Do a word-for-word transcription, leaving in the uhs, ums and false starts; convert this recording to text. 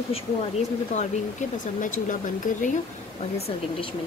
खुशबू आ रही है इसमें से बारबेक्यू के। बस अब मैं चूल्हा बंद कर रही हूँ और इसे सर्विंग डिश में।